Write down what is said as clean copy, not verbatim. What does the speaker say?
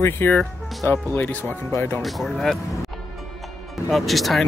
Over here, oh, a lady's walking by, don't record that. Oh, she's tying.